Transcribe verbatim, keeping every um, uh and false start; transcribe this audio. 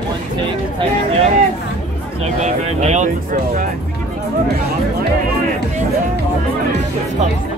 One take type of deal. So everybody better nail it the first try.